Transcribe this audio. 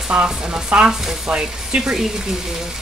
Sauce, and the sauce is like super easy peasy.